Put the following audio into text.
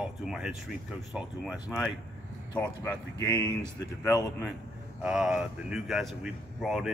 Talked to him, our head strength coach talked to him last night, talked about the gains, the development, the new guys that we brought in.